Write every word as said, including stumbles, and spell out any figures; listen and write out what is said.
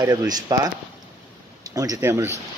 Área do spa, onde temos